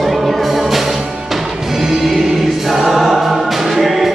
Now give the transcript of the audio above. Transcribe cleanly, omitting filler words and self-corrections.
He's the